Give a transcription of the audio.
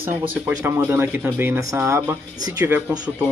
Você pode estar mandando aqui também nessa aba. Se tiver consultor.